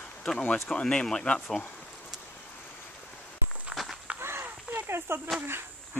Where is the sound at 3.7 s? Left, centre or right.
Right.